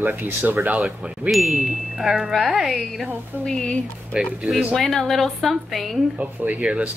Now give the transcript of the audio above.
Lucky silver dollar coin. Wee! All right, hopefully we win a little something. Wait, do this. Hopefully, here, let's